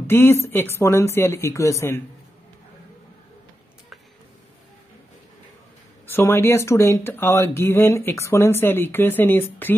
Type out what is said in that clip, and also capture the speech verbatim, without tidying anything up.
This exponential equation. So my dear student, our given exponential equation is three.